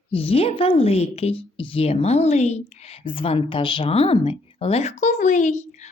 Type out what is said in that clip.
Є великий, є малий, з вантажами легковий.